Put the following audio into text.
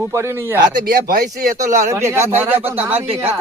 પડ્યું ને યાર. હા, તે બે ભાઈ છે, એ તો લડે ભેગા પણ યાર, મારા થઈ જાય, પણ તમારે તો ના ભેગા. યાર.